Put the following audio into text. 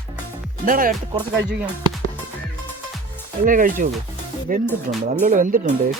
എന്താടാ, എടുത്ത് കുറച്ച് കഴിച്ചു നോക്കിയാ. എങ്ങനെ കഴിച്ചു നോക്ക്. വെന്തിട്ടുണ്ട്, നല്ലപോലെ വെന്തിട്ടുണ്ട്.